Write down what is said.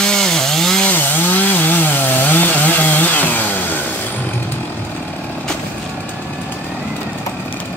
(no speech)